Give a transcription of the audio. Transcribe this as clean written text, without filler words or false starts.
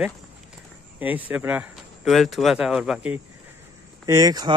यहीं से अपना 12th हुआ था। और बाकी एक।